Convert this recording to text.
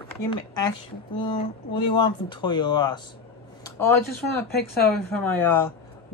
You actually, what do you want from Toys R Us? Oh, I just want to pick something for my